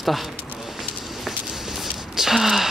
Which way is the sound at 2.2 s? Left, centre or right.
Centre.